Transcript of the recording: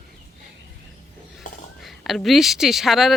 আর বৃষ্টি সারা।